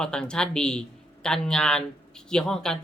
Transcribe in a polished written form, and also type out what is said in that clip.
ต่างชาติดี การงานที่เกี่ยวข้องกับการ